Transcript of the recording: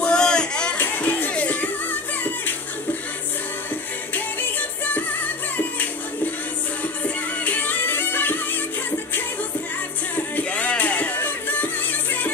Yes.